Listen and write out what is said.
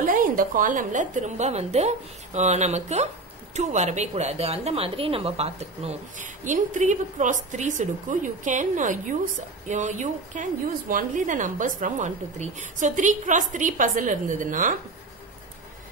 இந்த காலம்ல திரும்ப வந்து நமக்கு 2 வரவே கூடாது. அந்த மாதிரி நம்ம பார்த்துக்கணும். In 3 cross 3 Sudoku, you can use only the numbers from 1 to 3. So 3 cross 3 puzzle இருந்ததுன்னா.